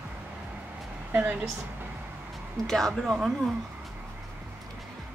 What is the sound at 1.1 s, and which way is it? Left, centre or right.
Speech, right.